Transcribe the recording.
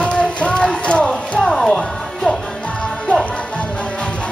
拍拍手，Go Go Go！